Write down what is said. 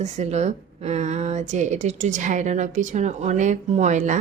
ছিল যে এটা একটু ঝাইরানো, পিছনে অনেক ময়লা।